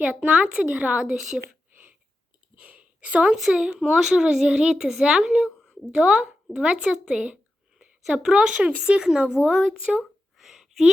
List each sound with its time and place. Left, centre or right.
0.0 s speech: centre
0.9 s speech: centre
2.6 s a sound: right
3.3 s speech: centre
7.1 s a woman's voice: centre
10.3 s a sound: centre